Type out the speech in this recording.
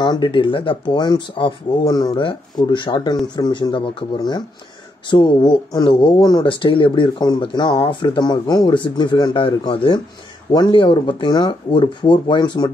நான் டீட்டெயிலில் த poems of ஓவனோட ஒரு short and information தான் பார்க்க போகிறோங்க. ஸோ அந்த ஓவனோட ஸ்டைல் எப்படி இருக்கும் அப்படின்னு பார்த்தீங்கன்னா ஆஃப் ரித்தமாக இருக்கும், ஒரு சிக்னிஃபிகண்ட்டாக இருக்கும். அது ஒன்லி அவர் பார்த்தீங்கன்னா ஒரு 4 போயம்ஸ் மட்டும்.